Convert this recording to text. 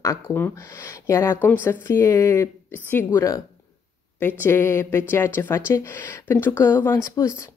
Acum, iar acum să fie sigură pe ceea ce face, pentru că v-am spus,